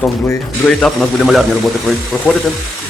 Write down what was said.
Другий етап у нас буде малярні роботи проходити.